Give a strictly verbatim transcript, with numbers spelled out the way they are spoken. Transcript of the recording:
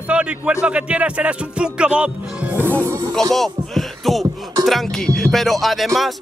Y cuerpo que tienes, eres un Funko Pop. Funko Pop, tú, tranqui, pero además.